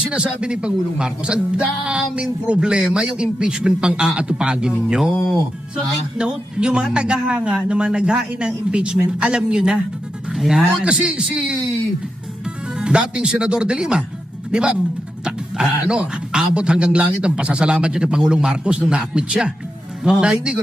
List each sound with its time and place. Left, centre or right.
0.0 s speech: right
5.7 s speech: right
10.3 s music: centre
10.8 s speech: right
12.8 s speech: right